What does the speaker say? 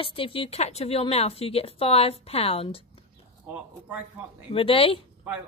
If you catch with your mouth, you get £5. I'll break up then. Ready?